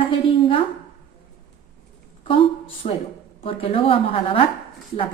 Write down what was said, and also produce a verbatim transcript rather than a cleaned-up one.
La jeringa con suero, porque luego vamos a lavar la